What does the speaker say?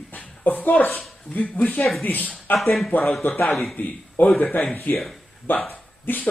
Of course, we have this atemporal totality all the time here, but this